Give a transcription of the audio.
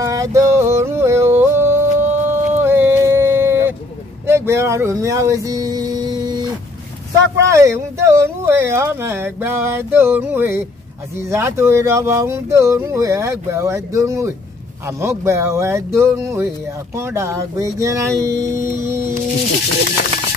Dó nú we o, légbe ɔ́ ɖo mì awe sí. Sɔ́kplɔ́ e un dó nú we ɔ́ mɛ, gbɛ wɛ dó nú we. Aziza towe ɖɔ bɔ un dó nú we, gbɛ wɛ dó nú we. Amɔ̌ gbɛ wɛ dó nú we, akɔ́n ɖagbe jɛ́n ná nyí.